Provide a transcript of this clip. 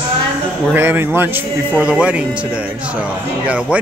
We're having lunch before the wedding today, so we got a wedding.